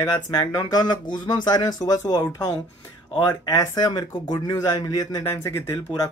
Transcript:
आज स्मैकडाउन का, मतलब गूज़बम्प्स आ रहे हैं। सुबह सुबह उठा हूँ और ऐसा मेरे को गुड न्यूज़ आज मिली इतने टाइम से कि दिल पूरा।